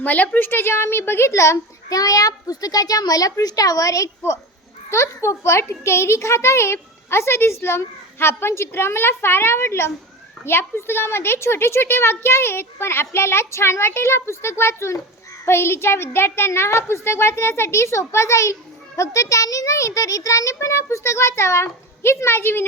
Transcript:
मलपृष्ठ जेव्हा मी बघितलं तेव्हा या पुस्तकाच्या मलपृष्ठावर एक तोच पोपट कैरी खात आहे असं दिसलं. हा पण चित्र मला फार आवडलं. या पुस्तकामध्ये छोटे छोटे वाक्य आहेत, पण आपल्याला छान वाटेल हा पुस्तक वाचून. पहिलीच्या विद्यार्थ्यांना हा पुस्तक वाचण्यासाठी सोपा जाईल. फक्त त्यांनी नाही तर इतरांनी पण हा पुस्तक वाचावा, हीच माझी विनंती.